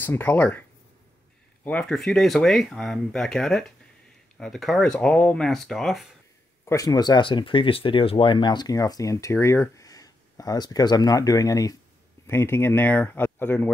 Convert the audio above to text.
Some color. Well, after a few days away, I'm back at it. The car is all masked off. Question was asked in previous videos why I'm masking off the interior. It's because I'm not doing any painting in there other than where